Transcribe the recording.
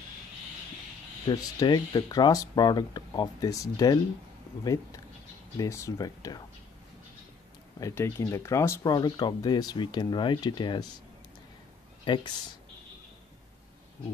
Let's take the cross product of this del with this vector. By taking the cross product of this, we can write it as x.